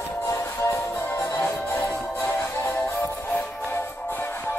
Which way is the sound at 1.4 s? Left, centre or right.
Left.